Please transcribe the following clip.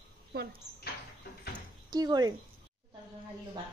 কি কৰিম?